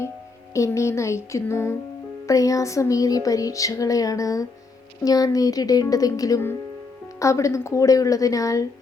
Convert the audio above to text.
എന്നെ നയിക്കുന്നു. പ്രയാസമേറിയ പരീക്ഷകളെയാണ് ഞാൻ നേരിടേണ്ടതെങ്കിലും അവിടുന്ന് കൂടെയുള്ളതിനാൽ.